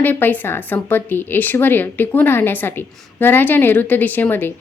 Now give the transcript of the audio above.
पैसा, संपत्ती, ऐश्वर टिकून राहण्यासाठी घराच्या नैऋत्य दिशेमध्ये.